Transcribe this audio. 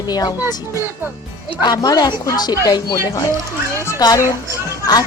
নেওয়া উচিত। আমার এখন সেটাই মনে হয়, কারণ।